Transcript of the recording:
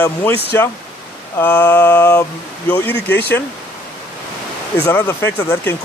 Moisture, your irrigation is another factor that can